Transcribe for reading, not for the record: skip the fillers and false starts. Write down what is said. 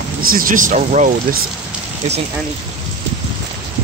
This is just a road. This isn't any.